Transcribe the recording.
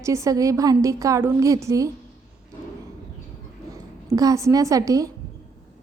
सगळी भांडी काढून घेतली घासण्यासाठी.